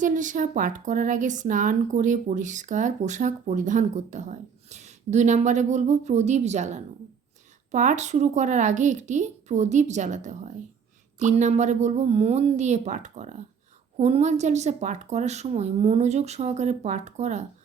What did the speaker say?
চালিসা পাঠ করার আগে স্নান করে পরিষ্কার পোশাক পরিধান করতে হয়। 2 নম্বরে বলবো প্রদীপ জ্বালানো। পাঠ শুরু করার আগে একটি প্রদীপ জ্বালাতে হয়। 3 নম্বরে বলবো মন দিয়ে পাঠ করা। হনুমান চালিসা পাঠ করার সময় মনোযোগ সহকারে পাঠ করা।